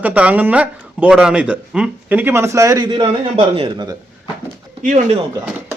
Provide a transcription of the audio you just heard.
താങ്ങുന്ന ബോർഡാണ് ഇത്. എനിക്ക് മനസ്സിലായ രീതിയിലാണ് ഞാൻ പറഞ്ഞു തരുന്നത്. ഈ വണ്ടി നോക്കുക.